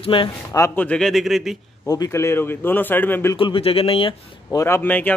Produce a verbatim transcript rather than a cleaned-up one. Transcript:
में आपको जगह दिख रही थी वो भी क्लियर हो गई, दोनों साइड में बिल्कुल भी जगह नहीं है। और अब मैं क्या